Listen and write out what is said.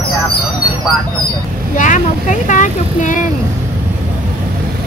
Dạ 1 ký 30 ngàn.